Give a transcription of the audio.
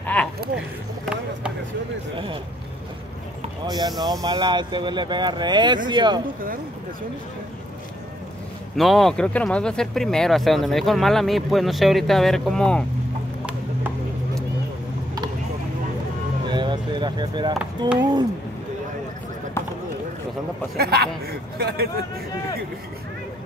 ¿Cómo quedaron las premiaciones? No, ya no, mala, este güey le pega recio. ¿Segundo quedaron premiaciones? No, creo que nomás va a ser primero, hasta donde me dijo el mal a mí, pues no sé ahorita a ver cómo. Ya va a ser la jefe, era. ¡Tum! Pues anda paseando, ¿qué?